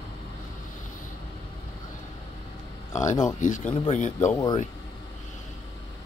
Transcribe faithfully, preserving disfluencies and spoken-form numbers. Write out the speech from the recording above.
I know, he's gonna bring it. Don't worry.